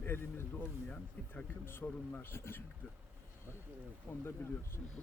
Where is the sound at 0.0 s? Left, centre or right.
Left.